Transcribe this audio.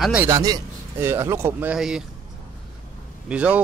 An nei dan hi a hlu khawp mai a hei hi Mizo.